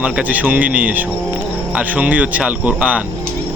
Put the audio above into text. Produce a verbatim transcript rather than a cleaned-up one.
আমার কাছে সঙ্গী নিয়ে এসো, আর সঙ্গী হচ্ছে আল কোরআন।